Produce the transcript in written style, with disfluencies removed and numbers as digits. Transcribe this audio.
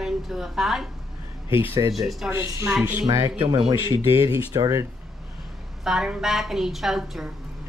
Into a fight. He said that she smacked him, and when she did, he started fighting back, and he choked her.